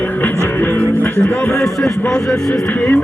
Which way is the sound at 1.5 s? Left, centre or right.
Centre.